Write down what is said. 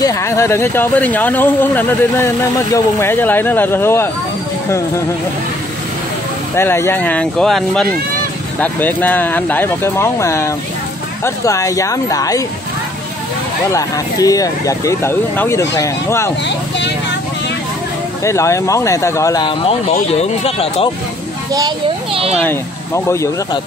Giới hạn thôi, đừng có cho mấy đứa nhỏ nó uống là nó đi nó mất vô bụng mẹ trở lại nó là thua. Đây là gian hàng của anh Minh. Đặc biệt nè, anh đãi một cái món mà ít có ai dám đãi, đó là hạt chia và kỷ tử nấu với đường phèn, đúng không? Cái loại món này ta gọi là món bổ dưỡng rất là tốt. Đúng rồi, món bổ dưỡng rất là